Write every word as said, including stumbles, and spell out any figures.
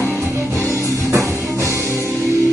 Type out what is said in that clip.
(no speech)